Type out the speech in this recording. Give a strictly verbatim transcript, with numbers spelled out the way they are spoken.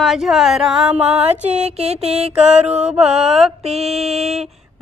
माझ्या रामाची किती करू भक्ती.